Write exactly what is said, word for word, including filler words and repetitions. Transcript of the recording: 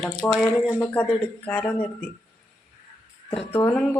പോയാലും നമുക്കത് എടുക്കാമല്ലോ കരുതി. ഇത്രത്തോനം.